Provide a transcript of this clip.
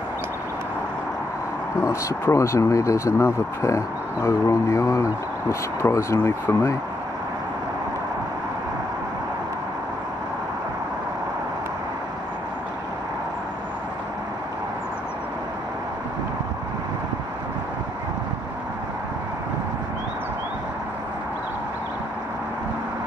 Oh, surprisingly, there's another pair over on the island. Well, surprisingly for me.